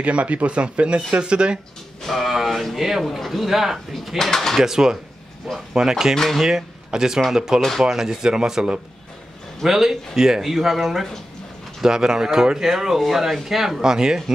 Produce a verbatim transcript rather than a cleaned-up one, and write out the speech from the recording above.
Get my people some fitness tips today? Uh, yeah, we can do that. We can. Guess what? What? When I came in here, I just went on the pull-up bar and I just did a muscle up. Really? Yeah. Do you have it on record? Do I have it on record? On camera or You got it on camera. On here?